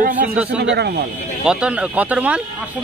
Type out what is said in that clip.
খুব সুন্দর সুন্দর। কতর মাল?